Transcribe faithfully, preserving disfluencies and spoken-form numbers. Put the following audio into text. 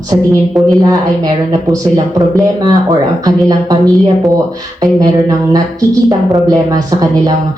Sa tingin po nila ay meron na po silang problema or ang kanilang pamilya po ay meron ng nakikitang problema sa kanilang.